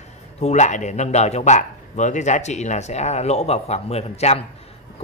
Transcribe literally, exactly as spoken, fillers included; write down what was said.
Thu lại để nâng đời cho bạn với cái giá trị là sẽ lỗ vào khoảng mười phần trăm.